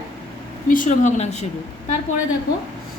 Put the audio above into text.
মিশ্র ভগ্নাংশের রূপ। তারপরে দেখো।